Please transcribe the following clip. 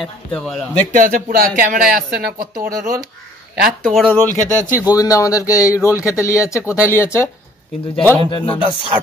দেখতে পাচ্ছে পুরো ক্যামেরায় আসছে না কত বড় রোল, এত বড় রোল খেতে যাচ্ছি। গোবিন্দ আমাদেরকে এই রোল খেতে নিয়ে যাচ্ছে, কোথায় নিয়ে যাচ্ছে কিন্তু জায়গাটার নাম?